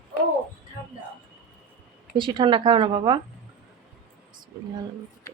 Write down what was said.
ও ঠান্ডা। বেশি ঠান্ডা খাও না বাবা।